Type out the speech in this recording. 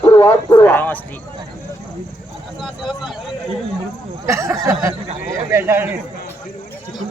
फिरवा, फिरवा. असली.